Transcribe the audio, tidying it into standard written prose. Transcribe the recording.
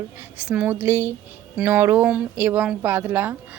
Smoothly, নরম এবং পাতলা।